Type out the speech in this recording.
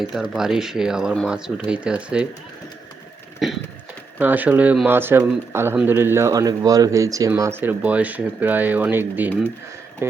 তার বাড়ি, সে আবার মাছ উঠাইতে আছে। আসলে মাছ আলহামদুলিল্লাহ অনেক বড় হয়েছে। মাছের বয়স প্রায় অনেক দিন।